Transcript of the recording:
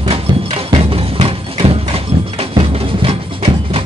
(no speech)